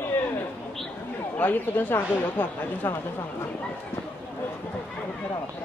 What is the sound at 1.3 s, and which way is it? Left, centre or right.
Speech, left.